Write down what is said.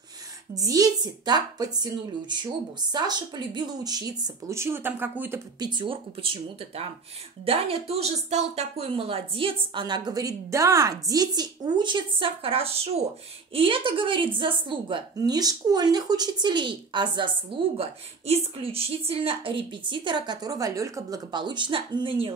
Дети так подтянули учебу. Саша полюбила учиться, получила там какую-то пятерку почему-то там. Даня тоже стал такой молодец. Она говорит, да, дети учатся хорошо. И это, говорит, заслуга не школьных учителей, а заслуга исключительно репетитора, которого Лёлька благополучно наняла.